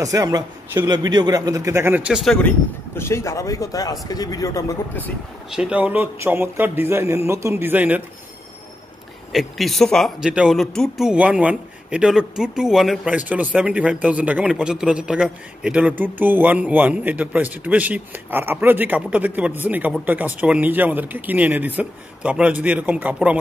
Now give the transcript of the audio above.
আছে, আমরা সেগুলো ভিডিও করে আপনাদেরকে দেখানোর চেষ্টা করি। তো সেই ধারাবাহিকতায় আজকে যে ভিডিওটা আমরা করতেছি সেটা হলো চমৎকার ডিজাইনের, নতুন ডিজাইনের একটি সোফা, যেটা হলো 2211। এটা হলো 221-এর প্রাইসটা হলো 75,000 টাকা, মানে 75,000 টাকা। এটা হলো 2211, এটার প্রাইসটা একটু বেশি। আর আপনারা যে কাপড়টা দেখতে পারতেছেন, এই কাপড়টা কাস্টমার নিজে আমাদেরকে কিনে এনে দিচ্ছেন। তো আপনারা যদি এরকম কাপড়